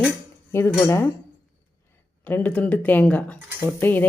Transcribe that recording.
இது கூட 2 துண்டு தேங்காய் போட்டு இதை.